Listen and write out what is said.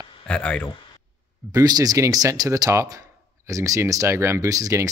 at idle. Boost is getting sent to the top. As you can see in this diagram, boost is getting